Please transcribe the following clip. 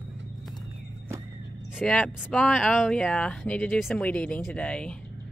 See that spot? Oh yeah, need to do some weed eating today.